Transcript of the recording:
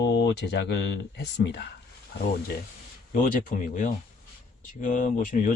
제작을 했습니다. 바로 이제 요 제품이고요. 지금 보시는 요